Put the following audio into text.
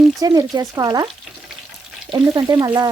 నుంచే మీరు చేసుకోవాలా, ఎందుకంటే మళ్ళీ.